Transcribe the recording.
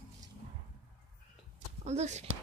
On this.